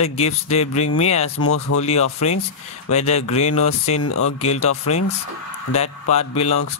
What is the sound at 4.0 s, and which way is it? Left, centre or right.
Speech, left.